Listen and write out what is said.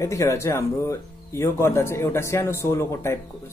यतिखेर चाहिँ हाम्रो यो गर्दा चाहिँ एउटा सानो सोलोको टाइपको।